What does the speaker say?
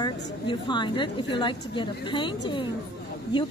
You find it. If you like to get a painting, you